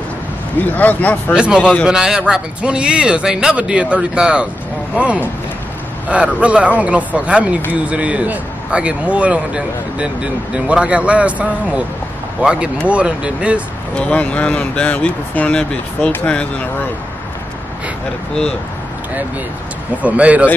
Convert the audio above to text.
That was my first video. This motherfucker's been out here rapping 20 years. Ain't never did 30,000. Oh, mama. I had to realize I don't give no fuck how many views it is. I get more than what I got last time, or I get more than this. Well, I'm lying on down. We performed that bitch 4 times in a row at a club. That bitch. Motherfucker made us.